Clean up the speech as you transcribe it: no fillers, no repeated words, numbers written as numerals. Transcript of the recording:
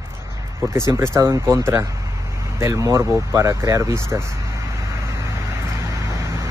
Porque siempre he estado en contra del morbo para crear vistas.